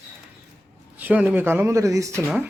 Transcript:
చూడండి, మీ కళ్ళ ముందర తీస్తున్నా.